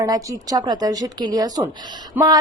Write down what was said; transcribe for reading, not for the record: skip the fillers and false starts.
करण्याची इच्छा प्रदर्शित केली असून.